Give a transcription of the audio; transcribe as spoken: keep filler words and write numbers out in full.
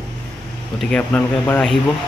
গতিকে আপোনালোকে এবাৰ আহিব।